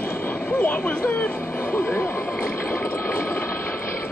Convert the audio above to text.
What was that?